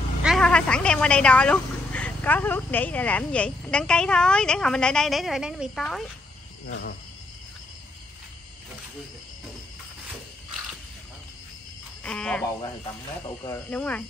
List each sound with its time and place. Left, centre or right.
0.2 s speech: centre
6.7 s cricket: left
12.0 s speech: centre